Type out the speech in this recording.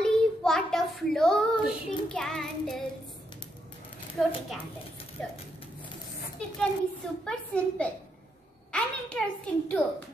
Water floating candles. Floating candles. It can be super simple and interesting too.